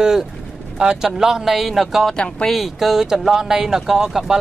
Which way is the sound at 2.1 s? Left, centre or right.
Centre.